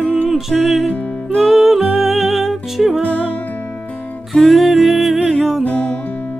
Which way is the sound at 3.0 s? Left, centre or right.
Left.